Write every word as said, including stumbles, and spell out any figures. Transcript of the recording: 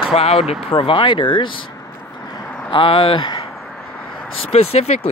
Cloud providers, uh, specifically.